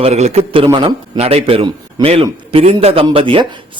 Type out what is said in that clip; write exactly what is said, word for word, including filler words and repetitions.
அவர்களுக்கு திருமணம் நடைபெறும். மேலும் பிரிந்த தம்பதியர்.